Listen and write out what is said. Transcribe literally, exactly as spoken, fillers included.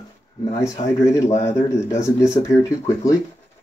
Nice hydrated lather that doesn't disappear too quickly.